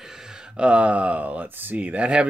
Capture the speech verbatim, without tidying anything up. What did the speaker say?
Uh, let's see. That having.